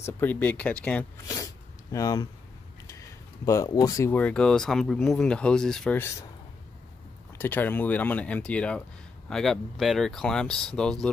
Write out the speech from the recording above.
It's a pretty big catch can, but we'll see where it goes. I'm removing the hoses first to try to move it. I'm gonna empty it out. I got better clamps. Those little